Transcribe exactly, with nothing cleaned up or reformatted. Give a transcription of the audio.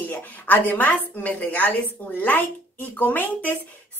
Además, me regales un like y comentes.